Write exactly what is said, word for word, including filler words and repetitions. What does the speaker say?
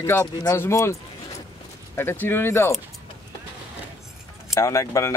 Cup Nazmul, একটা চিরুনি দাও। এখন একবারে।